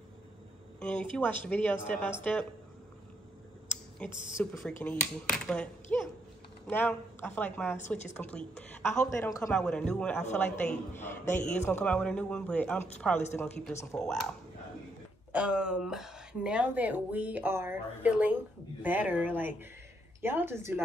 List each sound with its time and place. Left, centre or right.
0.7 s a woman's voice: centre
4.0 s a woman's voice: centre
15.3 s speech: centre